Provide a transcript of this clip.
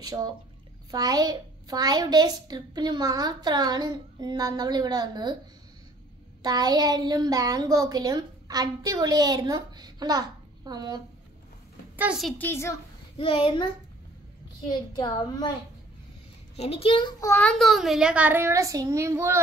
5 days ട്രിപ്പിന് മാത്രമാണ് നമ്മളിവിടെ വന്നത്. തായ്ലാൻഡിലും ബാങ്കോക്കിലും അടിപൊളിയായിരുന്നു. കണ്ടോ, മൊത്തം സിറ്റീസും ഇതായിരുന്നു. അമ്മ, എനിക്കൊന്നും പോകാൻ തോന്നുന്നില്ല, കാരണം ഇവിടെ സ്വിമ്മിംഗ് പൂൾ.